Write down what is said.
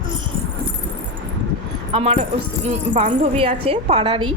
আমার বান্ধবী আছে পাড়ারই।